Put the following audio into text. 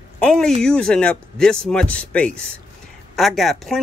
Only using up this much space. I got plenty.